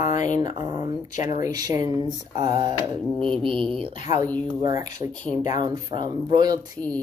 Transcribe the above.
Generations, maybe how you were actually came down from royalty.